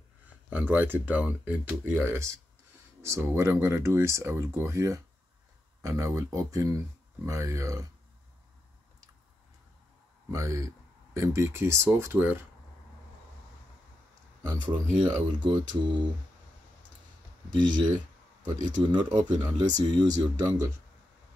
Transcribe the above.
and write it down into EIS. So what I'm going to do is I will go here and I will open my MBKey software, and from here I will go to BJ, but it will not open unless you use your dongle.